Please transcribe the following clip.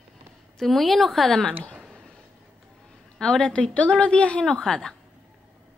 Estoy muy enojada, mami. Ahora estoy todos los días enojada.